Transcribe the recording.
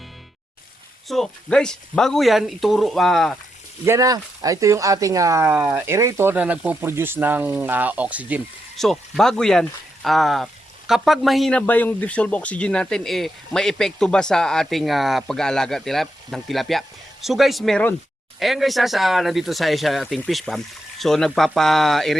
So, guys, bago yan, ituro, yan na, ito yung ating aerator na nagpo-produce ng oxygen. So, bago yan, kapag mahina ba yung dissolved oxygen natin, eh, may epekto ba sa ating pag-aalaga ng tilapia? So guys, meron. Ayan guys, nandito sa ating fish pond. So, nagpapa